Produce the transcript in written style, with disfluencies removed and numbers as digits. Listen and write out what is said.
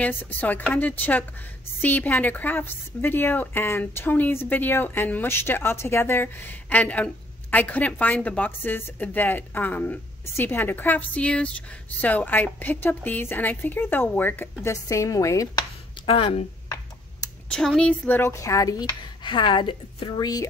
So I kind of took CPanda Crafts video and Tony's video and mushed it all together, and I couldn't find the boxes that CPanda Crafts used, so I picked up these and I figured they'll work the same way. Tony's little caddy had three